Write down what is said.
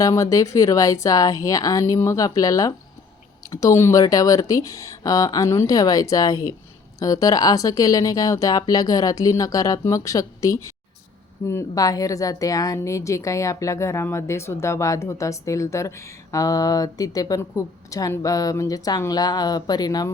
घरामध्ये फिरवायचा आहे आणि मग आपल्याला तो उंबरठ्यावरती आणून ठेवायचा आहे. तर असं केल्याने काय होतं, आपल्या घरातली नकारात्मक शक्ती बाहेर जाते आणि जे काही आपल्या घरामध्ये सुद्धा वाद होत असतील तर तिथे पण खूप छान म्हणजे चांगला परिणाम.